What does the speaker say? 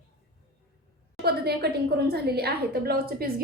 पद्धतीने कटिंग करून झालेली आहे. तर ब्लाऊजचं पीस.